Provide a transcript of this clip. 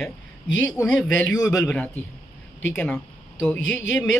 ये उन्हें वैल्यूएबल बनाती है, ठीक है ना। तो ये मेरा।